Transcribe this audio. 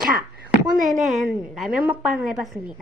자, 오늘은 라면 먹방을 해봤습니다.